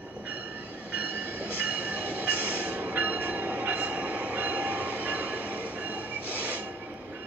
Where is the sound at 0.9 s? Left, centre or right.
Right.